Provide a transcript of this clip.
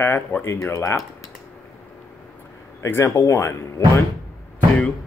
Pad or in your lap. Example 1, 1, 2,